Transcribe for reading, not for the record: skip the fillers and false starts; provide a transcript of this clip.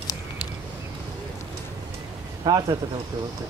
আচ্ছা আচ্ছা, ওকে ওকে।